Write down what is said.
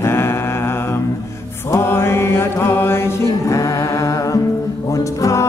Herrn, freuet euch im Herrn und